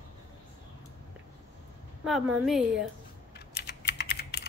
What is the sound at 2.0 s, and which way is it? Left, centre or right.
Speech, centre.